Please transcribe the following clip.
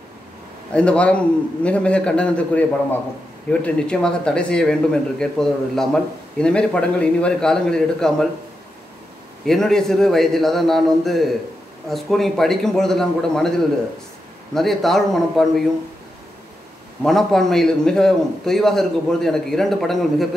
இந்த படம் மிக மிக கண்டனத்துக்குரிய படமாகும். இவற்றை நிச்சயமாக தடை செய்ய வேண்டும் என்று கேட்பதோடு இல்லாமல் இந்தமாரி படங்கள் இனி வரும் காலங்களில் எடுக்காமல், என்னுடைய சிறு வயதில், அதான் நான் வந்து ஸ்கூலிங் படிக்கும் பொழுதெல்லாம் கூட மனதில் நிறைய தாழ்வு மனப்பான்மையும் மனப்பான்மையில் மிகவும் தொய்வாக இருக்கும் பொழுது எனக்கு இரண்டு படங்கள் மிக.